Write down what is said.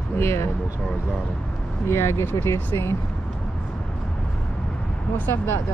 Like almost horizontal. Yeah, I get what you're saying. Most of that.